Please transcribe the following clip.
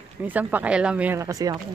Minsan pakialamera kasi ako.